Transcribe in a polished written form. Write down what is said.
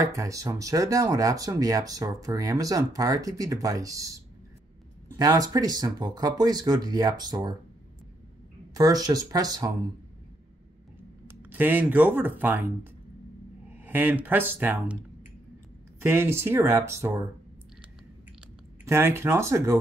Alright guys, so I'm showing download apps from the App Store for your Amazon FireTV device. Now it's pretty simple. A couple ways to go to the App Store. First, just press Home. Then go over to Find. And press down. Then you see your App Store. Then I can also go